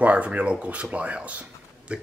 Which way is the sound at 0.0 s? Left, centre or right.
Right.